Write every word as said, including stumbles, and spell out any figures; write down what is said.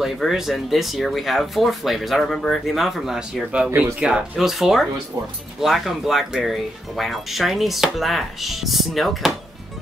Flavors, and this year we have four flavors. I don't remember the amount from last year, but we got... was four. It was four? It was four. Black on blackberry. Wow. Shiny Splash. Snow Cone.